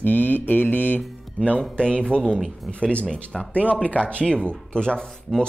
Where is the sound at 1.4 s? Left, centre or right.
Left.